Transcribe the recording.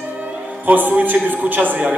ხო, სუიციდის ქუჩაზეა.